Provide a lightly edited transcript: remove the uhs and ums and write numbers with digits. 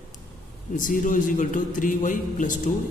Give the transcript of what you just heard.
0 is equal to 3y plus 2.